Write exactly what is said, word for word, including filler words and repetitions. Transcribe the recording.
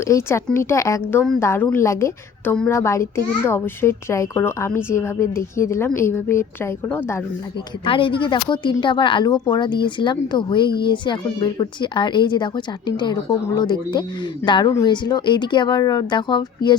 এই চাটনিটা একদম দারুণ লাগে, তোমরা বাড়িতে কিন্তু অবশ্যই ট্রাই করো। আমি যেভাবে দেখিয়ে দিলাম এইভাবে ট্রাই করো, দারুণ লাগে খেতে। আর এদিকে দেখো তিনটা আবার আলুও পোড়া দিয়েছিলাম, তো হয়ে গিয়েছে, এখন বের করছি। আর এই যে দেখো চাটনিটা এরকম হলো দেখতে, দারুণ হয়েছিল। এইদিকে আবার দেখো পেঁয়াজ।